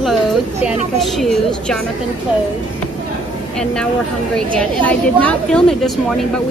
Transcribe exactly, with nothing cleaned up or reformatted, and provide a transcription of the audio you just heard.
Clothes, Danica shoes, Jonathan clothes, and now we're hungry again. And I did not film it this morning, but we